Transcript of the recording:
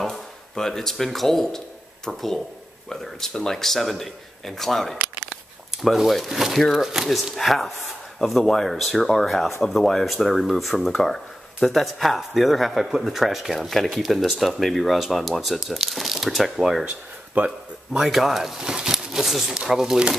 But it's been cold for pool weather. It's been like 70 and cloudy. By the way, here is half of the wires. Here are half of the wires that I removed from the car. That's half. The other half I put in the trash can. I'm kind of keeping this stuff. Maybe Razvan wants it to protect wires. But my God, this is probably